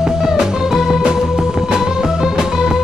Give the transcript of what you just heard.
(no speech)